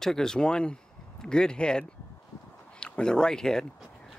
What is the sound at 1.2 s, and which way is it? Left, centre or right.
Speech, centre.